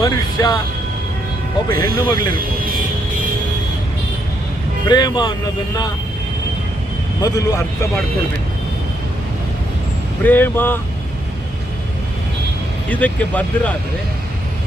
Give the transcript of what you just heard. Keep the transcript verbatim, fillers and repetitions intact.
ಮನುಷ್ಯ ಒಬ್ಬ ಹೆಣ್ಣು ಮಗಳಿರ್ಬೋದು. ಪ್ರೇಮ ಅನ್ನೋದನ್ನ ಮೊದಲು ಅರ್ಥ ಮಾಡ್ಕೊಳ್ಬೇಕು. ಪ್ರೇಮ ಇದಕ್ಕೆ ಬದ್ಧರಾದರೆ.